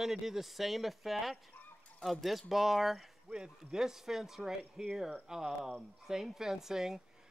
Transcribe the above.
Going to do the same effect of this bar with this fence right here. Same fencing.